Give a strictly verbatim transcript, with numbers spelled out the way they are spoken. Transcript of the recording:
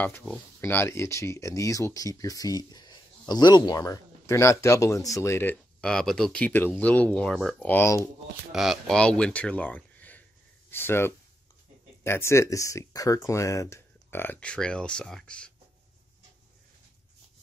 Comfortable, they're not itchy, and these will keep your feet a little warmer. They're not double insulated, uh, but they'll keep it a little warmer all, uh, all winter long. So that's it. This is the Kirkland uh, Trail Socks.